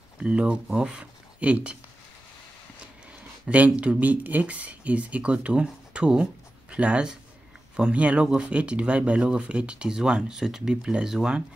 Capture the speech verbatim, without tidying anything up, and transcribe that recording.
log of eight. Then it will be x is equal to two plus, from here log of eight divided by log of eight, it is one, so it will be plus one.